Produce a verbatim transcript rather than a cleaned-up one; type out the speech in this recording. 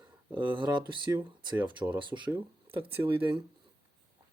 градусів. Це я вчора сушив так цілий день.